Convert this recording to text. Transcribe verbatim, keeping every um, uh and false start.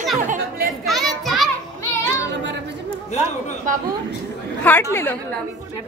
बाबू। Heart ले लो।